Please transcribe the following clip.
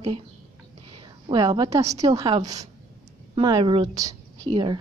Well, but I still have my root here.